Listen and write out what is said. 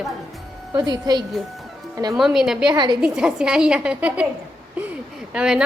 બધું થઈ ગયું અને મમ્મીને બેહાડી દીધા છે અહીંયા. હવે.